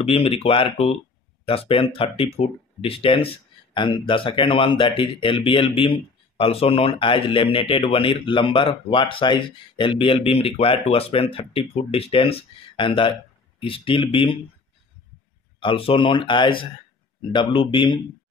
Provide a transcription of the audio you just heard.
Beam required to span 30-foot distance. And the second one, that is LBL beam, also known as laminated veneer lumber. What size LBL beam required to span 30-foot distance? And the steel beam, also known as W beam.